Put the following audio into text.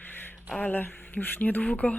Ale już niedługo.